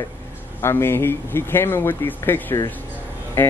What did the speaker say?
I mean, he came in with these pictures.